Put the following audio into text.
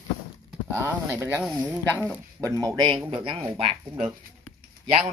Đó, cái này mình gắn, muốn gắn bình màu đen cũng được, gắn màu bạc cũng được. Giá của